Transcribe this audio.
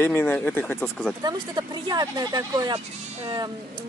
Именно это и хотел сказать. Потому что это приятное такое.